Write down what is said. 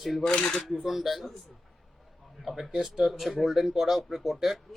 সিলভারের মধ্যে টুটন ড্যাং। আপনার কেসটা হচ্ছে গোল্ডেন করা, উপরে কোটেড।